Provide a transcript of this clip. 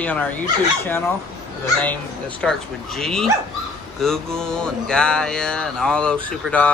On our YouTube channel, the name that starts with G, Google and Gaia and all those super dogs.